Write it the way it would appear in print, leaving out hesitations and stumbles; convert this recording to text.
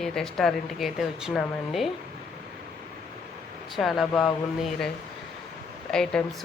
రెస్టారెంట్కి అయితే వచ్చినామండి. చాలా బాగుంది ఐటమ్స్.